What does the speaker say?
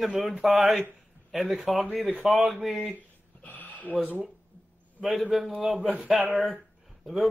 The moon pie and the Cogni. The Cogni might have been a little bit better. The moon